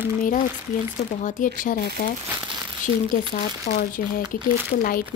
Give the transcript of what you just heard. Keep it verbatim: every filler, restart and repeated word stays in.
मेरा एक्सपीरियंस तो बहुत ही अच्छा रहता है शीन के साथ। और जो है क्योंकि एक तो लाइट।